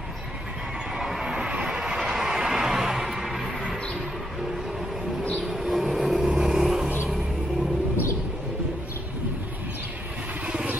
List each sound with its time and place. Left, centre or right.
0.9 s neigh: centre
1.3 s a sound: centre
5.4 s vehicle: centre
10.4 s vehicle: right